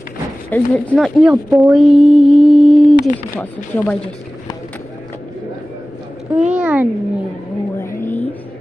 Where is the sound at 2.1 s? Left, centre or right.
Right.